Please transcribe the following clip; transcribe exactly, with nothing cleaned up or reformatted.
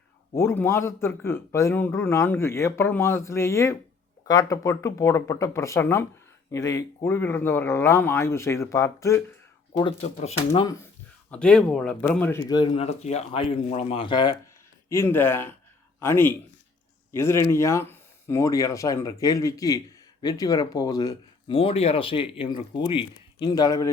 ஒரு மாதத்திற்கு பதினொன்று நான்கு ஏப்ரல் மாதத்திலேயே காட்டப்பட்டு போடப்பட்ட பிரசன்னம். இதை குழுவில் இருந்தவர்களெல்லாம் ஆய்வு செய்து பார்த்து கொடுத்த பிரசன்னம். அதே போல் பிரம்மரிஷி ஜோதிடம் நடத்திய ஆய்வின் மூலமாக இந்த அணி எதிரணியா மோடி அரசா என்ற கேள்விக்கு வெற்றி பெறப்போவது மோடி அரசே என்று கூறி இந்த அளவில்.